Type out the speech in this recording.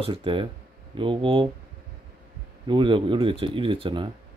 때 요거 요리 되고 요리 됐죠. 이리 됐잖아.